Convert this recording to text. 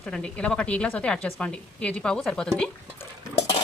చూడండి, ఇలా ఒక టీ గ్లాస్ అయితే యాడ్ చేసుకోండి. కేజీ పావు సరిపోతుంది.